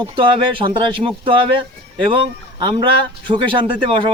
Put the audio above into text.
মুক্ত হবে, সন্ত্রাস মুক্ত হবে এবং আমরা সুখে শান্তিতে বসবাস।